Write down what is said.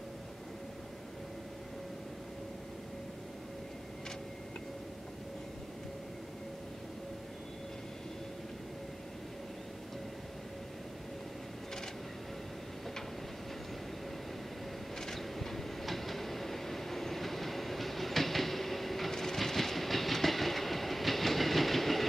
(no speech)